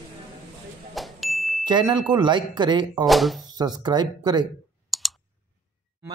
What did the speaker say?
Channel को like करें और सब्सक्राइब करें।